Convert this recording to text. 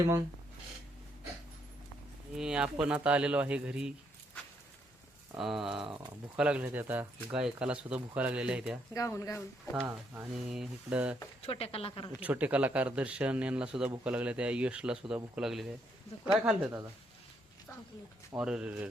मग आणि आपण आता आलेलो आहे घरी. भुका लागल्या त्या आता, गायकाला सुद्धा भुका लागलेल्या आहेत त्या. गाऊन गाऊन. हा, आणि इकडं छोट्या कलाकार. छोटे कलाकार दर्शन यांना सुद्धा भुका लागल्या त्या, यशला सुद्धा भूक लागलेली आहे. काय खाल्लं दादा? अरे रे रे.